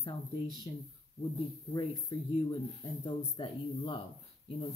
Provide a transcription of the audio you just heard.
Foundation would be great for you and those that you love. You know.